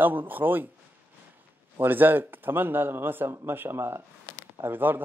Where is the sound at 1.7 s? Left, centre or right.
Right.